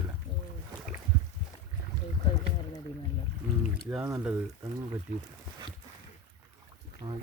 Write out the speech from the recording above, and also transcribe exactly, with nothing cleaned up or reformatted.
ഉം, ഇതാ നല്ലത്. അങ്ങ് പറ്റി. ആ.